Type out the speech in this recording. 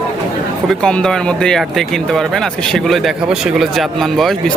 খুবই কম দামের মধ্যে এই হাট থেকে কিনতে পারবেন। আজকে সেগুলোই দেখাবো, সেগুলো জাতমান বয়স।